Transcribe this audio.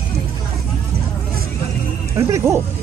That's pretty cool.